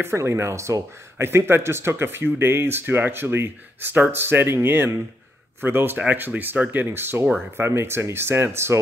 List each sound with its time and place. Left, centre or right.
0.0 s speech: right